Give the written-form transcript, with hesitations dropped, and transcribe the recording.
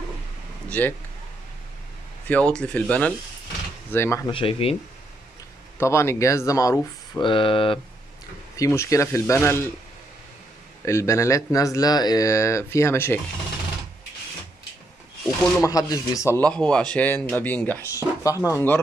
Jack في عطل في ال panel زي ما إحنا شايفين. طبعا الجهاز ده معروف، في مشكلة في ال panel، البنالات نازلة فيها مشاكل وكله محدش بيصلحه عشان ما بينجحش. فإحنا هنجرب.